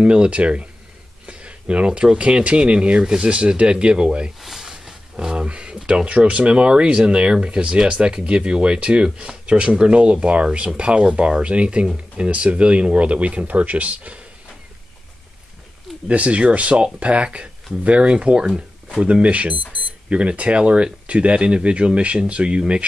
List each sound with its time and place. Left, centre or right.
0.0 s speech: right
4.4 s speech: centre; by 14.2 s right
16.1 s speech: right